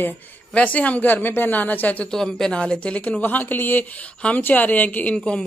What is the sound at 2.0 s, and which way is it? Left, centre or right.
A man's voice, centre.